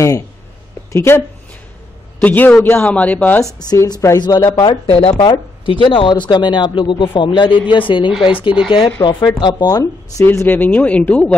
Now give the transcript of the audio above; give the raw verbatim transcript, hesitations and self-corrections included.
ठीक है, तो ये हो गया हमारे पास सेल्स प्राइस वाला पार्ट, पहला पार्ट, ठीक है ना। और उसका मैंने आप लोगों को फॉर्मूला दे दिया। सेलिंग प्राइस के लिए क्या है, profit upon sales revenue into।